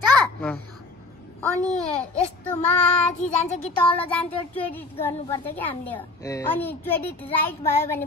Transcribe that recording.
अनि यस्तो माथि जान्छ कि तल जान्छ, प्रेडिक्ट गर्नुपर्छ कि हामीले। अनि प्रेडिक्ट राइट भयो भने।